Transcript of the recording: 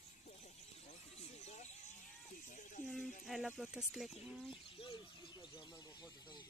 I love Lotus Lake.